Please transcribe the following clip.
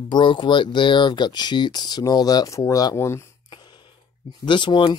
Broke right there. I've got sheets and all that for that one. This one,